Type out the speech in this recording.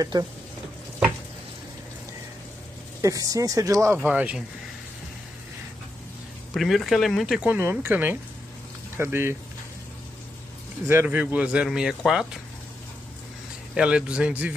Eficiência de lavagem. Primeiro que ela é muito econômica, né? Cadê? 0,064. Ela é 220.